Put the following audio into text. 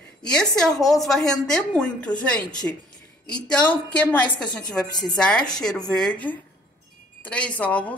E esse arroz vai render muito, gente. Então, o que mais que a gente vai precisar? Cheiro verde, 3 ovos.